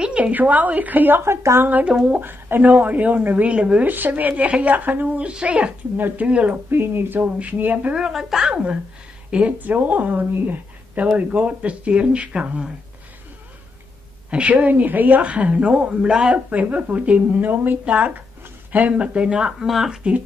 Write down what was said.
Bin dann schon auch in die Kirche gegangen, da, und ich wollte wissen, wie die Kirche aussieht. Natürlich bin ich so im Schnee gegangen. Jetzt so habe ich da in den Gottesdienst gegangen. Eine schöne Kirche, noch im Lauf eben von dem Nachmittag haben wir dann abgemacht, die